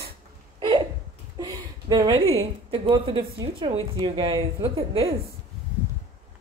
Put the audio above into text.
They're ready to go to the future with you guys. Look at this.